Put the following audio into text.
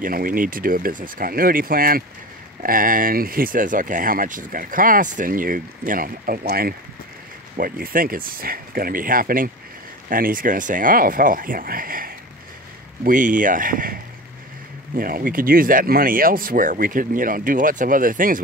We need to do a business continuity plan. And he says, okay, how much is it going to cost? And you outline what you think is going to be happening. And he's going to say, oh, well, we could use that money elsewhere. We could, do lots of other things.